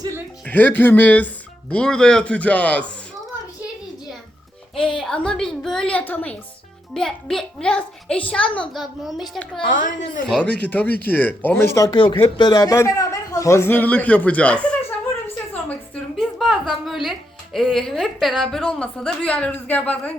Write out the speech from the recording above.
Hepimiz burada yatacağız. Baba, bir şey diyeceğim. Ama biz böyle yatamayız. Biraz eşya almamız lazım. 15 dakika verecek Aynen öyle. Tabii ki, tabii ki. 15 dakika yok. Hep beraber Hep beraber hazırlık yapacağız. Arkadaşlar, burada bir şey sormak istiyorum. Biz bazen böyle hep beraber olmasa da Rüya ile Rüzgar bazen